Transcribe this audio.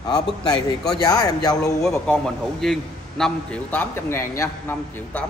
Bức này thì có giá em giao lưu với bà con mình hữu duyên 5.800.000 nha, 5.800.000.